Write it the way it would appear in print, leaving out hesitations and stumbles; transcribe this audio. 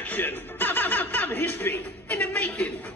I'm history in the making.